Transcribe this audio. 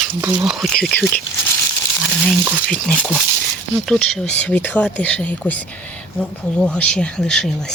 Щоб було хоч чуть-чуть гарненько в квітнику. Ну, тут ще ось від хати ще якось волога ще лишилась.